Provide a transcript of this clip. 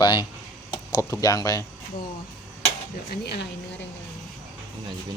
ไป ครบทุกอย่างไป บอเดี๋ยวอันนี้อะไรเนื้อแดง น่าจะเป็น